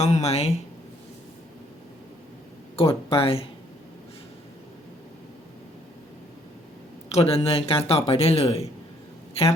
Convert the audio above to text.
ต้องไหม กดไป กดดำเนินการต่อไปได้เลย แอป